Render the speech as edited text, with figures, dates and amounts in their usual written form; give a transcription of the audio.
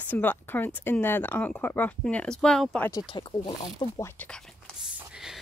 Some black currants in there that aren't quite ripe yet as well, but I did take all of the white currants.